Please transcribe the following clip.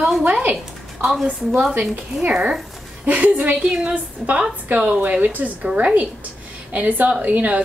Go away. All this love and care is making those spots go away, which is great. And it's all, you know,